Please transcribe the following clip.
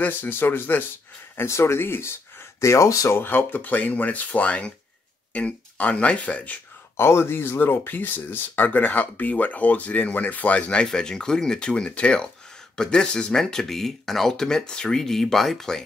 This, and so does this, and so do these. They also help the plane when it's flying in on knife edge. All of these little pieces are going to help be what holds it in when it flies knife edge, including the two in the tail. But this is meant to be an ultimate 3D biplane.